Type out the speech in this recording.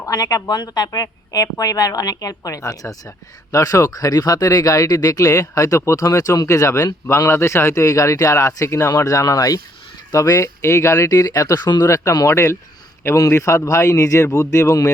অনেক বন্ধু, তারপরে এ পরিবার অনেক হেল্প করেছে। আচ্ছা আচ্ছা। দর্শক, রিফাতের এই গাড়িটি দেখলে হয়তো প্রথমে চমকে যাবেন, বাংলাদেশে হয়তো এই গাড়িটি আর আছে কিনা আমার জানা নাই। তবে এই গাড়িটির এত সুন্দর একটা মডেল এবং রিফাত ভাই নিজের বুদ্ধি এবং